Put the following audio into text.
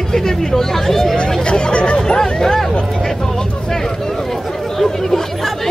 You know, you have to.